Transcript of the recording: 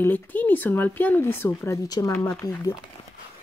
I lettini sono al piano di sopra, dice Mamma Pig.